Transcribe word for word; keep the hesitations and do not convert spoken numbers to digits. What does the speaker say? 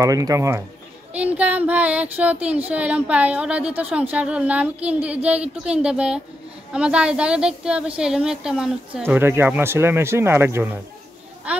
ভালো ইনকাম হয়? ইনকাম ভাই একশো তিনশো এরকম পাই, ওরা দিয়ে তো সংসার হল না। আমি কিন যে একটু কিন দেবে, আমার দাঁড়িয়ে দাঁড়িয়ে দেখতে হবে, সেরকমই একটা মানুষ চাই। তো এটা কি আপনার সেলাই মেশিন না আরেকজনের?